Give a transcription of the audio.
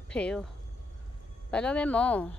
Phèo. Phải lo mẹ mò.